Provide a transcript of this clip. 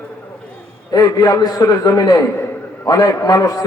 এই বিয়াল্লিশ্বরের জমিনে অনেক মানুষ।